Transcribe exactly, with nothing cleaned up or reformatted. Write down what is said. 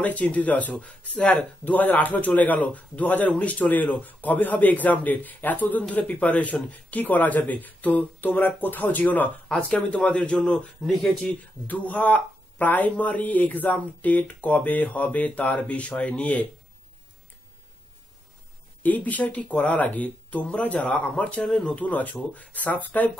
অনেক চিন্তিত আছো, স্যার দু হাজার আঠারো চলে গেল, দু হাজার উনিশ চলে এলো, কবে হবে এক্সাম ডেট, এতদিন ধরে প্রিপারেশন, কি করা যাবে? তো তোমরা কোথাও যেও না, আজকে আমি তোমাদের জন্য লিখেছি দুহা primary exam date কবে হবে তার বিষয় নিয়ে। এই বিষয়টি করার আগে তোমরা যারা আমার চ্যানেলে নতুন আছো, সাবস্ক্রাইব।